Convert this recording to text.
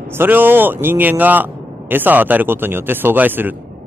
それを人間が餌を与えることによって阻害する。